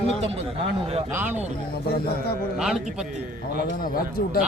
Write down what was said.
350, 400, 410. அவ்வளோதானே வச்சு விட்டா.